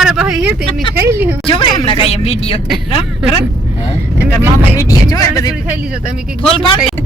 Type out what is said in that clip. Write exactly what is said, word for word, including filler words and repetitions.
મારા પાસે હે તે એમ ખાઈ લીધું. જોવે હમણાં કઈ વિડીયો રામ ભરત? તાર મામા વિડીયો જોવે બધી. ખાઈ લીધો તમે. ફોલ પાડ.